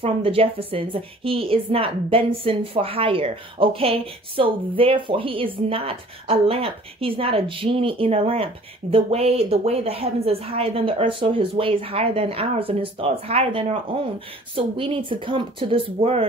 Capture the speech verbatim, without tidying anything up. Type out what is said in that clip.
From the Jeffersons. He is not Benson for hire. Okay. So therefore, he is not a lamp. He's not a genie in a lamp. The way, the way the heavens is higher than the earth, so his way is higher than ours and his thoughts higher than our own. So we need to come to this word.